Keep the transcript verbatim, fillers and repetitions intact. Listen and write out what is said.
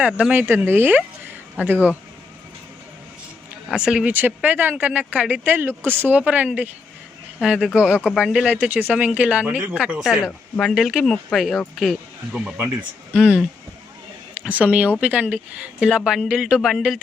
అర్థమవుతుంది. అదిగో, అసలు ఇవి చెప్పేదానికన్నా కడితే లుక్ సూపర్ అండి. అదిగో, ఒక బండిల్ అయితే చూసాం. ఇంక ఇలా అన్ని బండిల్ ముప్పై. కట్టలు. బండిల్కి ముప్పై, ఓకే. ఇంకో బండిల్స్. మ్మ్. సో మీ ఓపిక అండి. ఇలా bundle to bundle.